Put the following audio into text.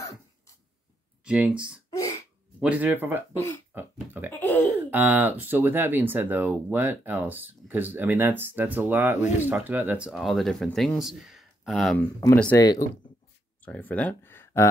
Jinx. 1, 2, 3, 4, 5. Boop. Oh, okay. So with that being said, though, what else? Because, I mean, that's a lot we just talked about. That's all the different things. I'm going to say, oh, sorry for that.